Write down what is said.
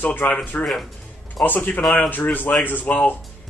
Still driving through him. Also keep an eye on Giroux's legs as well.